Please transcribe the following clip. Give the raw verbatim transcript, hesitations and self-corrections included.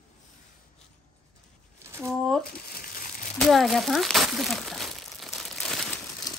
और यो आ गया अपना दुपट्टा।